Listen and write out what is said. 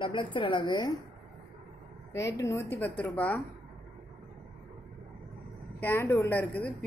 XXL அளவு. Rate 110 ரூபா. Hand உள்ளே இருக்குது.